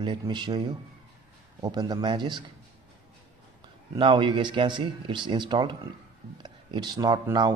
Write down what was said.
Let me show you. Open the Magisk. Now you guys can see it's installed. It's not now.